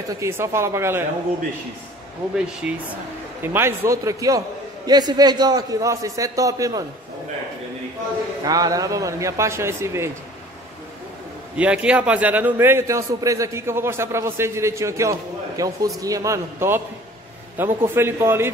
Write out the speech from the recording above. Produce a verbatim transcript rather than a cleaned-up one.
Aqui, só fala pra galera. É um Gol B X. Gol B X. Tem mais outro aqui, ó. E esse verdão aqui, nossa, esse é top, hein, mano. É o Mercury americano. Caramba, mano, minha paixão é esse verde. E aqui, rapaziada, no meio tem uma surpresa aqui que eu vou mostrar pra vocês direitinho aqui, ó. Que é um Fusquinha, mano, top. Tamo com o Felipão ali.